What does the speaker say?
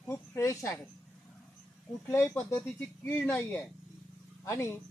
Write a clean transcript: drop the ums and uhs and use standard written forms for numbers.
खूप फ्रेश आहे, कुठल्याही पद्धतीची कीड नाही आहे आणि.